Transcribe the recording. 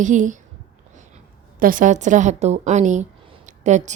तसाच राहतो आणि त्याची.